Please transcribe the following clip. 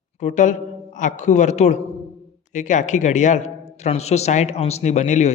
Total આખું વર્તુળ એ કે આખી ઘડિયાળ 360 અંશની બનેલી હોય.